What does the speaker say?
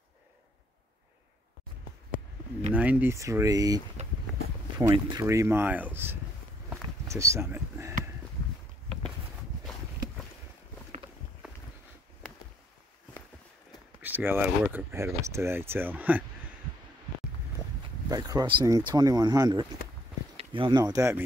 93.3 miles to summit. We still got a lot of work ahead of us today, so by crossing 2100, y'all know what that means.